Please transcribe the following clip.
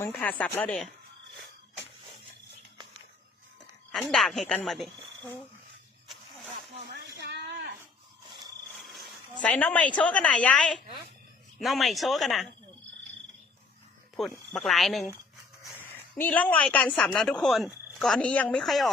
มึงทาสับแล้วเดหันดากให้กันมาดิ ใส่น้องใหม่โชว์กันนะยาย น้องใหม่โชว์กันนะ พุ่นบักหลายหนึ่ง นี่ร่องรอยการสับนะทุกคน ก่อนนี้ยังไม่ค่อยออก